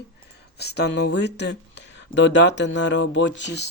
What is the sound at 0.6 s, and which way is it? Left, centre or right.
Speech, left.